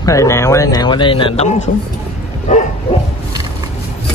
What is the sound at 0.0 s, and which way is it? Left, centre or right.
Speech, centre.